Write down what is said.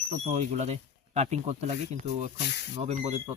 তো এইগুলাতে কাটিং করতে লাগে, কিন্তু এখন নভেম্বরের।